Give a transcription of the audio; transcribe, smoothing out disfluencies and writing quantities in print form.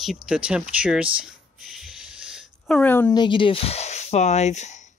Keep the temperatures around -5.